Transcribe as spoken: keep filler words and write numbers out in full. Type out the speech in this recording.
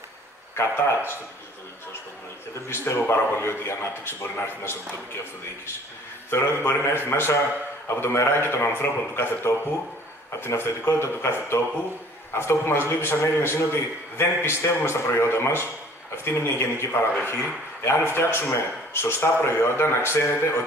Κατά της τοπικής αυτοδιοίκησης, να σου πω την αλήθεια. Δεν πιστεύω πάρα πολύ ότι η ανάπτυξη μπορεί να έρθει μέσα από την τοπική αυτοδιοίκηση. Θεωρώ ότι μπορεί να έρθει μέσα από το μεράκι των ανθρώπων του κάθε τόπου, από την αυθεντικότητα του κάθε τόπου. Αυτό που μας λείπει σαν Έλληνες είναι ότι δεν πιστεύουμε στα προϊόντα μας. Αυτή είναι μια γενική παραδοχή. Εάν φτιάξουμε σωστά προϊόντα, να ξέρετε ότι